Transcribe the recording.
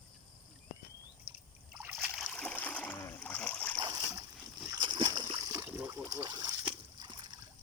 นะครับ โอ๊ยโอ๊ยโอ๊ย